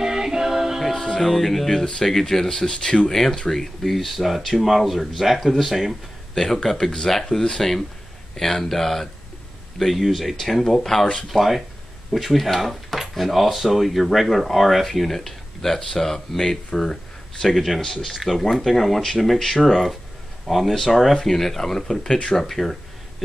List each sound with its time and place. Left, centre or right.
0.0 s music: centre
0.9 s speech: centre
6.3 s speech: centre
11.3 s speech: centre
22.4 s speech: centre